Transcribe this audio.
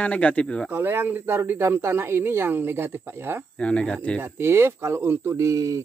Yang negatif, Pak? Kalau yang ditaruh di dalam tanah ini yang negatif, Pak ya. Yang negatif. Nah, negatif. Kalau untuk di